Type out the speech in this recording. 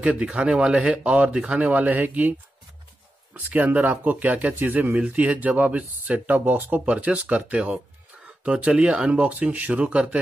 दिखाने वाले हैं और दिखाने वाले हैं कि इसके अंदर आपको क्या क्या चीजें मिलती है जब आप इस set top box को परचेस करते हो। तो चलिए अनबॉक्सिंग शुरू करते।